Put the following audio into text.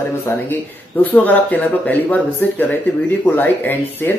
बारे में जानेंगे। दोस्तों, अगर आप चैनल पर पहली बार विजिट कर रहे हैं तो वीडियो को like and share.